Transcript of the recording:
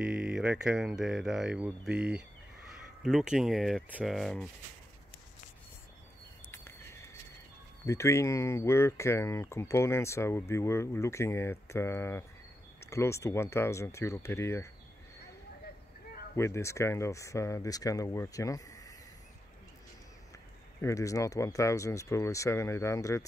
Reckon that I would be looking at between work and components, I would be looking at close to 1,000 euro per year with this kind of work, you know. If it is not 1,000, it's probably 700-800.